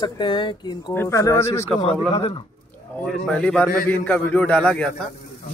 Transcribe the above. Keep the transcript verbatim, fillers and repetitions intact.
सकते हैं कि इनको पहले वाले में का प्रॉब्लम है और पहली बार में भी इनका वीडियो डाला गया था।